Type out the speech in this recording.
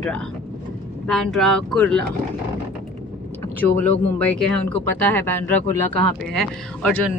बांद्रा कुर्ला। जो लोग मुंबई के हैं उनको पता है बांद्रा कुर्ला कहाँ पे है, और जो